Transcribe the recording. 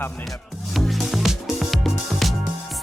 ำเลยครับ